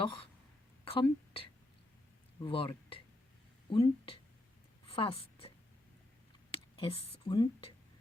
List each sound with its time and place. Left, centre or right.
0.0 s a woman's voice: centre
6.7 s a woman's voice: left